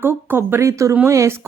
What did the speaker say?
కొబ్బరి తురుము వేసుకు.